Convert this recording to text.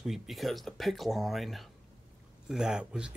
Sweet, because the PICC line that was